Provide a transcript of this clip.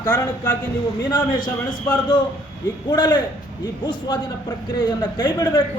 ಕಾರಣಕ್ಕಾಗಿ ನೀವು ಮೀನಾಮೇಷ ಎಣಿಸಬಾರ್ದು. ಈ ಕೂಡಲೇ ಈ ಭೂಸ್ವಾಧೀನ ಪ್ರಕ್ರಿಯೆಯನ್ನು ಕೈಬಿಡಬೇಕು.